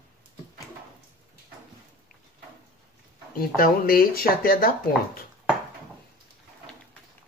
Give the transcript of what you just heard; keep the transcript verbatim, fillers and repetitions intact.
Então, o leite até dar ponto.